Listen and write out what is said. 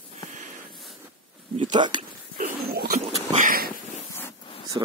Не так мокнут.